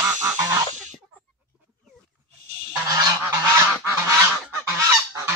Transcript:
(no speech)